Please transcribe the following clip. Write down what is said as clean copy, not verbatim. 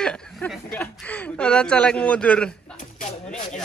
Ada caleg mundur.